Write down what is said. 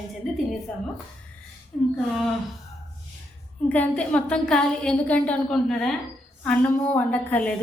తినేసాము. ఇంకా ఇంకా అంతే, మొత్తం ఖాళీ. ఎందుకంటే అనుకుంటున్నారా, అన్నము వండక్కర్లేదు.